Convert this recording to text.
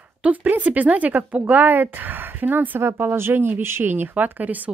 Тут, в принципе, знаете, как пугает финансовое положение вещей, нехватка ресурсов.